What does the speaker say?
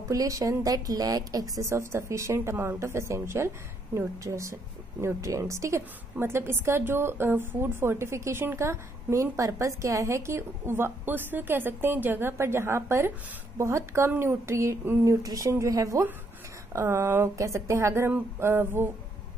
Population that lack access of sufficient amount of essential nutrients. ठीक है, मतलब इसका जो फूड फोर्टिफिकेशन का मेन पर्पस क्या है कि उस कह सकते हैं जगह पर जहाँ पर बहुत कम न्यूट्रिशन जो है वो कह सकते हैं, अगर हम वो।